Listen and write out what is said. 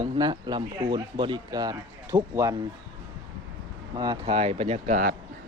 ณ ลำพูนบริการทุกวัน มาถ่ายบรรยากาศ